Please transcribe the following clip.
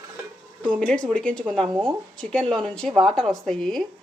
2 minutes ఉడికించుకుందాము. చికెన్లో నుంచి water వస్తాయి.